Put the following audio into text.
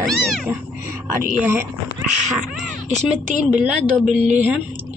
और ये है, हाँ, इसमें 3 बिल्ला 2 बिल्ली हैं।